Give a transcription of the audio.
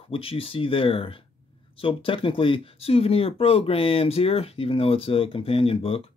which you see there. So technically, souvenir programs here, even though it's a companion book.